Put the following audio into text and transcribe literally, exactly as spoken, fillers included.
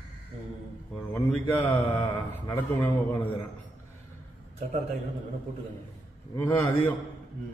ஒரு ஒன் வீக்காக நடக்க முடியாமல் உட்காந்துக்கிறேன். கரெக்டாக இருக்கா? இல்லைன்னா கொஞ்சம் வேணால் போட்டுக்கோங்க. ம்ஹும், அதிகம்.